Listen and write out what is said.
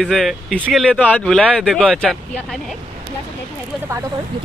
इसके लिए तो आज बुलाया है देखो अचानक।